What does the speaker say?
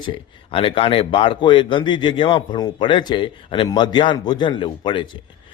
છે. આને કારણે બાળકોએ ગંદી જગ્યામાં ભણવું પડે છે અને મધ્યાહન ભોજન લેવું પડે છે.